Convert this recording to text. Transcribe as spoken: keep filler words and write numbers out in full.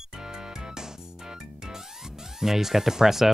Yeah, he's got Depresso.